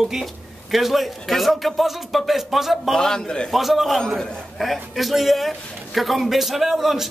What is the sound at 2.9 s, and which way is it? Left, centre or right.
Speech, centre.